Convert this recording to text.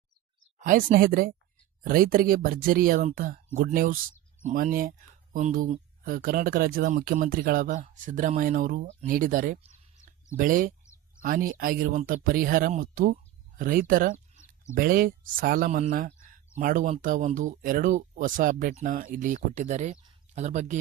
Hi ಸ್ನೇಹಿತರೆ, ರೈತರಿಗೆ ಭರ್ಜರಿಯಾದಂಥ good news ಮಾನ್ಯ ಒಂದು ಕರ್ನಾಟಕ ರಾಜ್ಯದ ಮುಖ್ಯಮಂತ್ರಿಗಳಾದ ಸಿದ್ದರಾಮಯ್ಯನವರು ನೀಡಿದ್ದಾರೆ. ಬೆಳೆ ಹಾನಿ ಆಗಿರುವಂಥ ಪರಿಹಾರ ಮತ್ತು ರೈತರ ಬೆಳೆ ಸಾಲ ಮನ್ನಾ ಮಾಡುವಂಥ ಒಂದು ಎರಡು ಹೊಸ ಅಪ್ಡೇಟ್ನ ಇಲ್ಲಿ ಕೊಟ್ಟಿದ್ದಾರೆ. ಅದರ ಬಗ್ಗೆ.